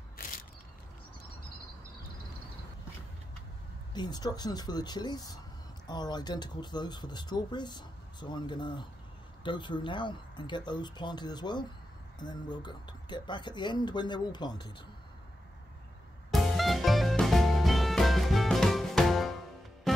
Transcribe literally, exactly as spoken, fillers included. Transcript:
The instructions for the chilies are identical to those for the strawberries, so I'm gonna go through now and get those planted as well, and then we'll get back at the end when they're all planted.